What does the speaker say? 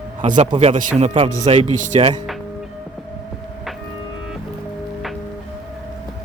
A zapowiada się naprawdę zajebiście.